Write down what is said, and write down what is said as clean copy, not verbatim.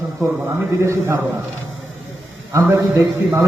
করবো না, আমি বিদেশে যাব না। আমরা কি দেখছি?